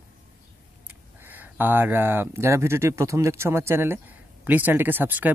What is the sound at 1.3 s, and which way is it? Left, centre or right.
Speech, right.